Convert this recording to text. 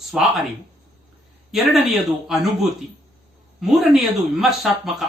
ಸ್ವ ಅರಿವು, ಎರಡನೆಯದು ಅನುಭೂತಿ, ಮೂರನೆಯದು ವಿಮರ್ಶಾತ್ಮಕ.